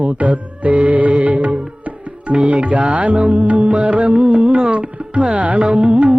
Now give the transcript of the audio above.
തത്തേ, നീ ഗാനം മറന്നോ നാണം.